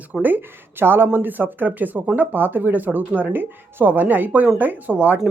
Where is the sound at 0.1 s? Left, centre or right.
Right.